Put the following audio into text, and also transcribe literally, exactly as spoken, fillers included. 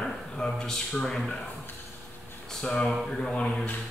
Of just screwing them down. So you're gonna wanna use